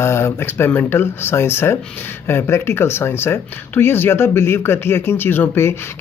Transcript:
Experimental science है, practical science है। तो ये ज़्यादा बिलीव करती है किन चीज़ों पे?